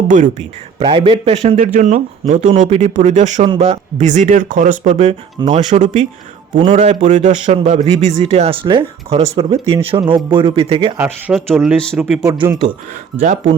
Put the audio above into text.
Rupee. Private পেশেন্টদের জন্য নতুন ওপিডি পরিদর্শন বা ভিজিটের খরচ পড়বে 900 রুপি। পুনরায় পরিদর্শন বা রিভিজিটে আসলে খরচ পড়বে 390 রুপি থেকে 840 রুপি পর্যন্ত, যা।